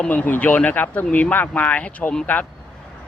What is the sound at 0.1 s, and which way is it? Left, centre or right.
Speech, left.